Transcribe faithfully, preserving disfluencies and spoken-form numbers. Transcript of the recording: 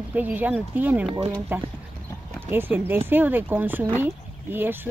Ellos ya no tienen voluntad. Es el deseo de consumir y eso.